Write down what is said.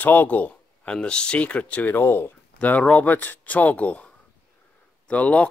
Toggle and the secret to it all. The Robert Toggle. The lock.